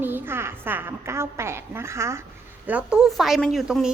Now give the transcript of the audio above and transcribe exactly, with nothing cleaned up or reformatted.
นี้ค่ะ สามเก้าแปด นะคะ แล้วตู้ไฟมันอยู่ตรงนี้